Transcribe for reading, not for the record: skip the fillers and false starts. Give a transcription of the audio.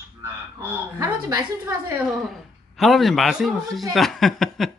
네. 할아버지 말씀 좀 하세요. 할아버지 말씀이 없으시다.